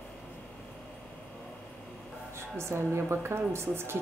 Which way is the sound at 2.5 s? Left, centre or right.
Right.